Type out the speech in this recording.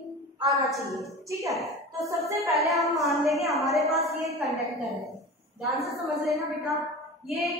आना चाहिए, ठीक है। तो सबसे पहले हम मान लेंगे हमारे पास ये कंडक्टर है, ध्यान से समझ लेना बेटा, ये।